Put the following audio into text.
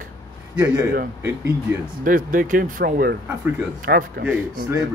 Yeah. And Indians. They came from where? Africans. Africans. Yeah, slavery.